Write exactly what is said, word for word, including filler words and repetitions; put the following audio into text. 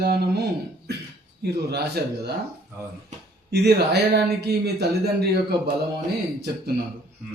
విధానము మీరు రాశారు కదా? అవును. ఇది రాయడానికి మీ తల్లిదండ్రి యొక్క బలం అని చెప్తున్నారు.